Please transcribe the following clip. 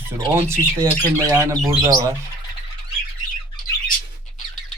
10 çifte yakında yani burada var.